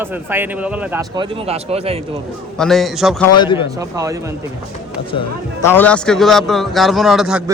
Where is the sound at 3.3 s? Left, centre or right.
Centre.